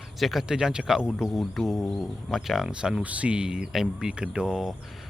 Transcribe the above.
Saya kata jangan cakap huduh-huduh macam Sanusi, MB Kedah.